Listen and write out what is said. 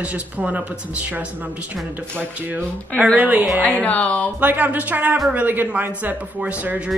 It's just pulling up with some stress and I'm just trying to deflect you. I really am. I know. Like, I'm just trying to have a really good mindset before surgery.